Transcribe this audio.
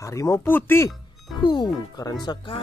Harimau putih. Keren sekali.